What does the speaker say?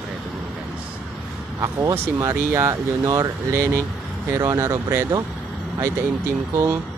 Robredo, mga guys. Ako si Maria Leonor Leni Gerona Robredo ay taimtim kong